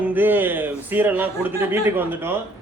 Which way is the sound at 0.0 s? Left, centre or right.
Centre.